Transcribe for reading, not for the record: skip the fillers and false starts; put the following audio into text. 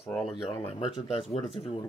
For all of your online merchandise, where does everyone